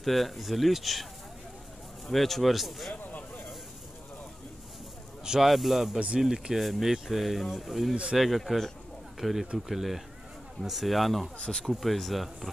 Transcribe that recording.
Zelišč, več vrst žajblja, bazilike, mete in vsega, kar je tukajle nasejano, vse skupaj za.